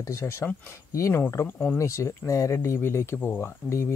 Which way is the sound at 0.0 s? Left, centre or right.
Left.